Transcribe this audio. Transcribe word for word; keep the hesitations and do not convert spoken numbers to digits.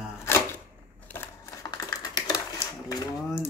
Number one.